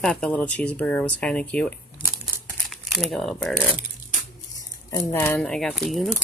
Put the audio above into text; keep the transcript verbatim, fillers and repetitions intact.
Thought the little cheeseburger was kinda cute. Make a little burger. And then I got the unicorn.